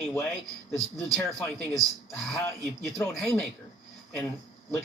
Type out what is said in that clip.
Way. The terrifying thing is how you throw a haymaker and look.